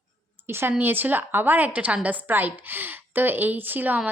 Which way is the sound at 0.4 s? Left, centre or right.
Right.